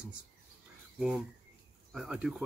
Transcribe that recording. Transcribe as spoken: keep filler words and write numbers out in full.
Warm. I, I do quite.